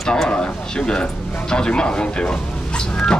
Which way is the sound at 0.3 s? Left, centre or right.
Left.